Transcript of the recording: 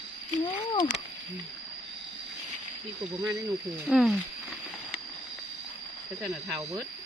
โอ้ นี่กูประมาณนี้หนูครู ก็จะน่ะเท่าเบิด